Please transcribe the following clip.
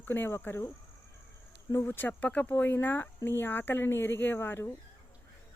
ఒకరు, నువ్వు చెప్పకపోయినా నీ ఆకలిని ఎరిగేవారు.